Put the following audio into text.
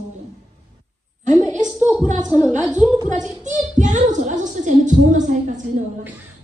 होला। हामीमा यस्तो कुरा छन् होला जुन कुरा चाहिँ यति प्यारो छ होला जसलाई चाहिँ हामी छोड्न सकेका छैनौँ होला।